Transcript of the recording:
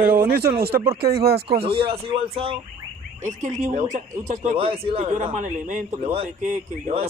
Pero Nilson, ¿usted por qué dijo esas cosas? Yo hubiera sido alzado. Es que él dijo muchas cosas, que yo era mal elemento, que no sé qué, que yo era